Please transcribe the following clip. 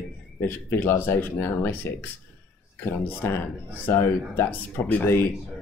visualization and analytics could understand. So that's probably the